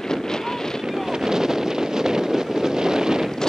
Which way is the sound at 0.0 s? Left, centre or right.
Centre.